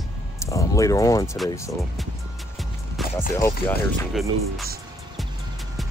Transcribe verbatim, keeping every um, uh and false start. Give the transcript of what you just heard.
um, later on today. So like I said, hopefully I hear some good news.